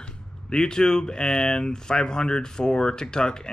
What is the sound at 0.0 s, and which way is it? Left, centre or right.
Speech, left.